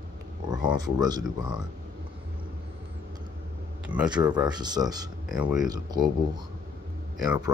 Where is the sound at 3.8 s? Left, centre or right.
Centre.